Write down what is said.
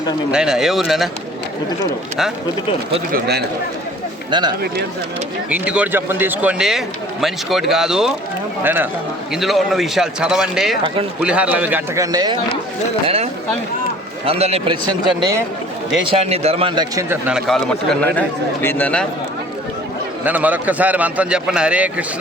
నాయన ఏ ఊరు నాన్న? ప్రొద్దుటూరు. నాయన నాన్న ఇంటి కోటి చెప్పని తీసుకోండి, మనిషి కోటి కాదు నాయన. ఇందులో ఉన్న విషయాలు చదవండి, పులిహారలు అవి కట్టకండి నాయన. అందరినీ ప్రశ్నించండి, దేశాన్ని ధర్మాన్ని రక్షించండి నాన్న. కాళ్ళు ముట్టకండి నాయన, ప్లీజ్ నాన్న. నాన్న మరొక్కసారి మంత్రం చెప్పండి, హరే కృష్ణ.